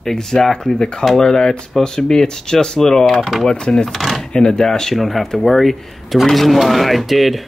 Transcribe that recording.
Exactly the color that it's supposed to be. It's just a little off, but what's in it in the dash, you don't have to worry. The reason why I did